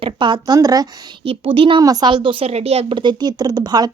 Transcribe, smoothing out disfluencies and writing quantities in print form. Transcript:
ಅಂತಂದ್ರೆ ಈ ಪುದೀನ ಮಸಾಲೆ ದೋಸೆ ರೆಡಿ ಆಗಿಬಿಡ್ತೈತಿ. ಇದ್ರದ್ದು ಭಾಳ.